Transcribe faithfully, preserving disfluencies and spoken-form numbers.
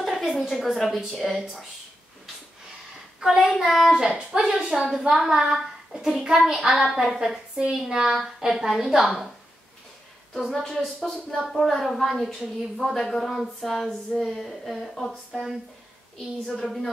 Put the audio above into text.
Potrafię z niczego zrobić coś. Kolejna rzecz. Podziel się dwoma trikami a la perfekcyjna pani domu. To znaczy sposób na polerowanie, czyli woda gorąca z octem i z odrobiną